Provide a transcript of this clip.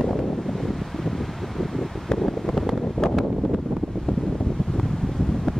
(no speech)